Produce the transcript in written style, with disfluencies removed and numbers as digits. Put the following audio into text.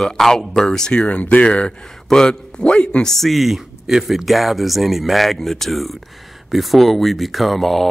Outbursts here and there, but wait and see if it gathers any magnitude before we become all